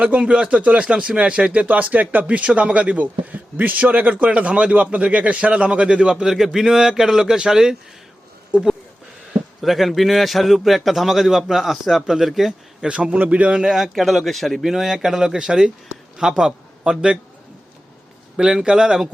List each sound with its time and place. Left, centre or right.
0.0 s speech: right
8.5 s speech: right
9.6 s a man's voice: centre
12.8 s a man's voice: right
13.1 s speech: right
13.7 s a man's voice: centre
18.3 s speech: centre